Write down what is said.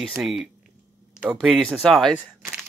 Pretty decent size.